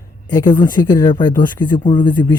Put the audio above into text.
এক একজন শিকারীরা প্রায় 10 KG, 15 KG, 20।